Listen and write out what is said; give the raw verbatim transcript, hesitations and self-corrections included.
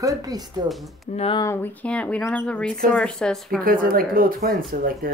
Could be still. No, we can't. We don't have the resources for Because they're like little twins, so like they're.